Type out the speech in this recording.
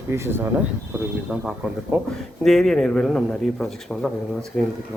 ஸ்பீஷஸான ஒரு வீடு தான் பார்க்க வந்திருக்கோம். இந்த ஏரியா நியர்பையில் நம்ம நிறைய ப்ராஜெக்ட்ஸ் பண்ணுறோம். அதெல்லாம் ஸ்க்ரீன்.